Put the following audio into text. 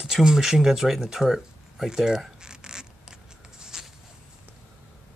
The two machine guns right in the turret, right there.